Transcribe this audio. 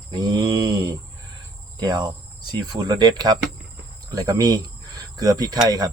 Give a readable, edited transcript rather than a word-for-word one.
นี่ แจ่วซีฟู้ดรสเด็ดครับ แล้วก็มีเกลือพริกไทยครับ